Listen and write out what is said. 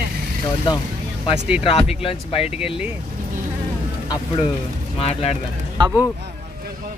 చూద్దాం, ఫస్ట్ ఈ ట్రాఫిక్లోంచి బయటికి వెళ్ళి అప్పుడు మాట్లాడదాం. బాబు.